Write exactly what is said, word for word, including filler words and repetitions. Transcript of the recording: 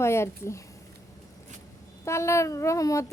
হয় আর কি। তো আল্লাহর রহমত।